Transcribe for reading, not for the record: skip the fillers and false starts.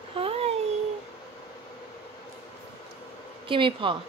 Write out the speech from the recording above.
Hi. Give me a paw.